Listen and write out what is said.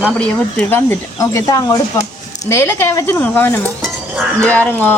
அப்படியே விட்டு வந்துட்டேன். ஓகே, தாங்க எடுப்போம். இந்த ஏலக்காயை வச்சுடுங்க கவனமா. இந்த யாருங்க.